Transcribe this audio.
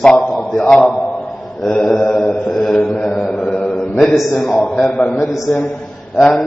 Part of the Arab medicine or herbal medicine. And